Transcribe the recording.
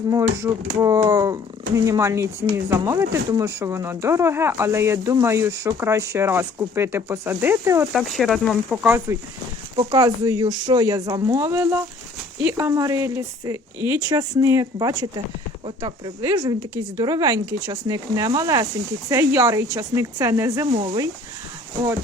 Можу по мінімальній ціні замовити, тому що воно дороге, але я думаю, що краще раз купити, посадити. Отак ще раз вам показую, що я замовила. І амариліси, і часник. Бачите, отак приближу. Він такий здоровенький часник, не малесенький. Це ярий часник, це не зимовий. От.